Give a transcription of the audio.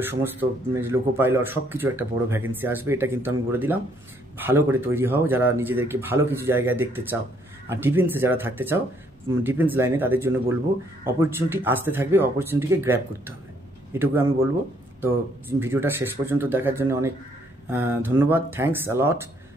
সমস্ত loco pilot, সব কিছু একটা বড় ভ্যাকেন্সি আসবে, এটা কিন্তু আমি বলে দিলাম। ভালো করে তৈরি হও যারা নিজেদেরকে ভালো কিছু জায়গায় দেখতে চাও। আর ডিফেন্সে যারা থাকতে চাও, ডিফেন্স লাইনে, তাদের জন্য বলবো অপরচুনিটি আসতে থাকবে, অপরচুনিটিকে গ্র্যাব করতে হবে, এটুকু আমি বলবো। তো ভিডিওটা শেষ পর্যন্ত দেখার জন্য অনেক ধন্যবাদ, thanks a lot.